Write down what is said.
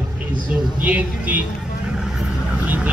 Esordienti.